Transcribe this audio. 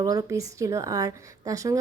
বড় পিস ছিল। আর তার সঙ্গে।